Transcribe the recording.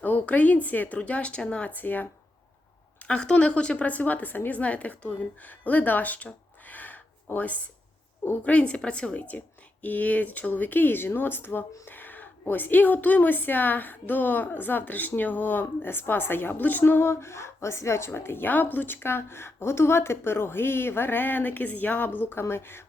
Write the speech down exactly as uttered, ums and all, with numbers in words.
Українці трудяща нація. А хто не хоче працювати, самі знаєте, хто він. Ледащо. Ось. Українці працьовиті. І чоловіки, і жіноцтво. Ось. І готуємося до завтрашнього Спаса Яблучного, освячувати яблучка, готувати пироги, вареники з яблуками.